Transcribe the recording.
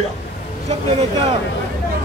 Chef de l'État.